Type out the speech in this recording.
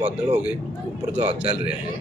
बादल हो गए, ऊपर जहाज चल रहा है।